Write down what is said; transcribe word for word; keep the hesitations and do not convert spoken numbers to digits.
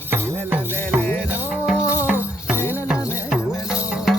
മേലല മേലേലോ, മേലല മേലോ.